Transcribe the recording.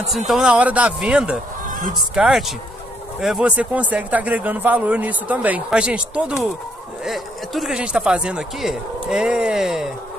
Então, na hora da venda, no descarte, você consegue estar agregando valor nisso também. Mas, gente, tudo que a gente está fazendo aqui é.